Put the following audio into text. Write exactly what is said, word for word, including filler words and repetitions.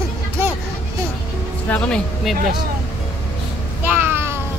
Bless na kami. May bless. Yeah.